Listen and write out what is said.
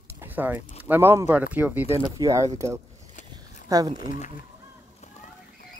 Sorry. My mom brought a few of these in a few hours ago. I haven't eaten.